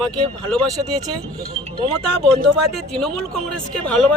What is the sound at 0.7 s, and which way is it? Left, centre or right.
Speech, centre.